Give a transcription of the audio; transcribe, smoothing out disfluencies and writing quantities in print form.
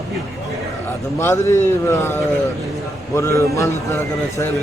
அந்த மாதிரி ஒரு மனதில் திறக்கிற செயல்கள்.